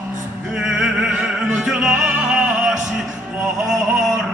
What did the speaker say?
Згинуть наші.